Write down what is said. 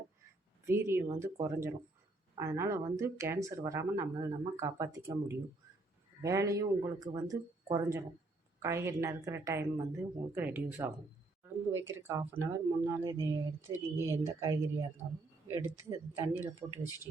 வீரியம் வந்து குறைஞ்சிரும். அதனால் வந்து கேன்சர் வராமல் நம்மளை நம்ம காப்பாற்றிக்க முடியும். வேலையும் உங்களுக்கு வந்து குறைஞ்சிரும். காய்கறி நறுக்கிற டைம் வந்து உங்களுக்கு ரெடியூஸ் ஆகும். குழம்பு வைக்கிறதுக்கு of an hour முன்னால் இதை எடுத்து நீங்கள் எந்த காய்கறியாக இருந்தாலும் எடுத்து அது தண்ணியில் போட்டு வச்சிட்டிங்கன்னா.